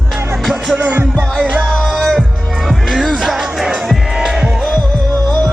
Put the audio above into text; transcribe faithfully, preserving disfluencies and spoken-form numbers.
Katılın baylar. Yüzden.